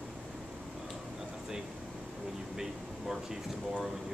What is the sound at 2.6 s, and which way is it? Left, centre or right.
Speech, centre.